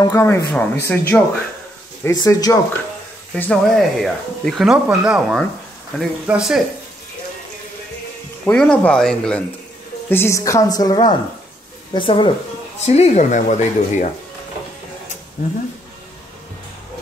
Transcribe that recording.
I'm coming from. It's a joke. It's a joke. There's no air here. You can open that one and that's it. What are you on about, England? This is council run. Let's have a look. It's illegal, man, what they do here.